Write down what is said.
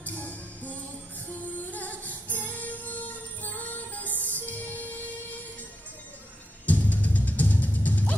僕ら手を伸ばし。